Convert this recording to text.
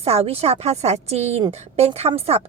ษาวิชาภาษาจีน เป็นคำศัพท์